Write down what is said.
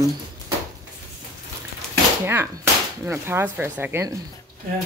Yeah, I'm gonna pause for a second. Yeah.